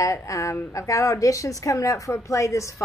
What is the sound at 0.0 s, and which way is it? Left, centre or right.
A woman's voice, left.